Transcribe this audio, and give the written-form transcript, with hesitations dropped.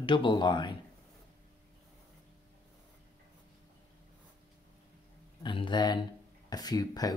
Double line, and then a few